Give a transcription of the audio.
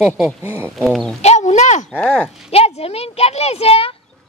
એ મુના. હા. એ જમીન કેટલી છે?